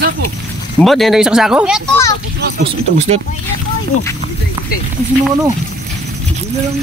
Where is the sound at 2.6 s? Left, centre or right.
Right.